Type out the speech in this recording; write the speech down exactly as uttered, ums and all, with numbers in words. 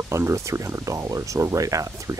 under three hundred dollars or right at three